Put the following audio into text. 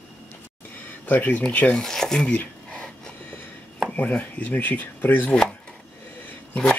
Также измельчаем имбирь. Можно измельчить произвольно.